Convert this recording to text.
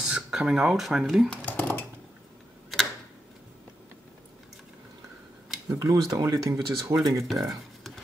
It's coming out finally. The glue is the only thing which is holding it there.